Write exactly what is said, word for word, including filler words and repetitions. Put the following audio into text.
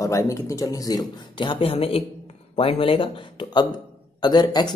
और वाई में कितनी चलनी है, जीरो। तो यहाँ पे हमें एक पॉइंट मिलेगा। तो अब अगर एक्स।